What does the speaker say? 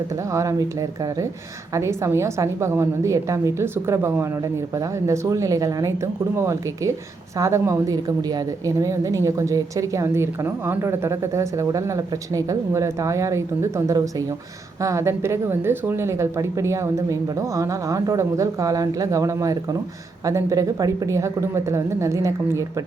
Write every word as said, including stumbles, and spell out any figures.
ஆறாம் வீட்டில் இருக்கார். அதே சமயம் சனி பகவான் வந்து எட்டாம் வீட்டில் சுக்கிர பகவானுடன் இருப்பதால் இந்த சூழ்நிலைகள் அனைத்தும் குடும்ப வாழ்க்கைக்கு சாதகமாக வந்து இருக்க முடியாது. எனவே வந்து நீங்கள் கொஞ்சம் எச்சரிக்கையாக வந்து இருக்கணும். ஆண்டோட தொடக்கத்தில் சில உடல்நல பிரச்சனைகள் உங்களை தாயாரை வந்து தொந்தரவு செய்யும். அதன் பிறகு வந்து சூழ்நிலைகள் படிப்படியாக வந்து மேம்படும். ஆனால் ஆண்டோட முதல் காலாண்டில் கவனமாக இருக்கணும். அதன் பிறகு படிப்படியாக குடும்பத்தில் வந்து நல்லிணக்கம் ஏற்பட்டு.